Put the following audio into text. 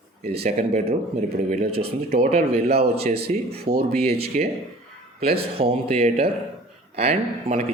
ఇది second bedroom. మీరు ఇప్పుడు విల్లా చూస్తుంది. టోటల్ విల్లా వచ్చేసి 4 BHK plus home theatre and మనకి.